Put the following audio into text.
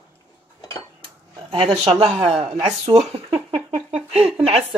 هذا ان شاء الله نعسوه. نعس.